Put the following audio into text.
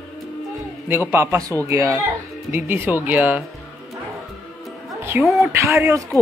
देखो पापा सो गया, दीदी सो गया, क्यों उठा रहे हो उसको?